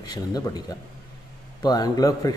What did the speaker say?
Friction എന്ന് പഠിക്കാം. ഇപ്പോൾ ആംഗിൾ ഓഫ്